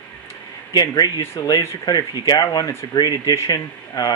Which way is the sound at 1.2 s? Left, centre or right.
Left.